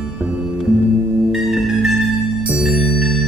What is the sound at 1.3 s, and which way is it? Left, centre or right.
Music, centre.